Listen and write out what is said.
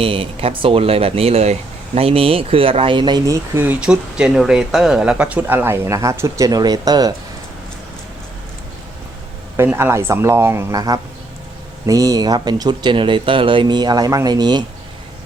แคปซูลเลยแบบนี้เลย ในนี้คืออะไรในนี้คือชุด generator แล้วก็ชุดอะไหล่นะครับ ชุด generator เป็นอะไหล่สำรองนะครับ นี่ครับเป็นชุด generator เลยมีอะไรมั่งในนี้